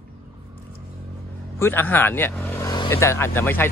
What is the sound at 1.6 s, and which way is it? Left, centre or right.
Speech, centre.